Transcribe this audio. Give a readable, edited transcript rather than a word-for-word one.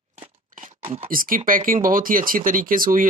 इसकी पैकिंग बहुत ही अच्छी तरीके से हुई है।